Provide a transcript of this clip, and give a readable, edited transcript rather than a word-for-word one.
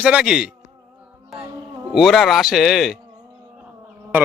নাকি ওরা আসে।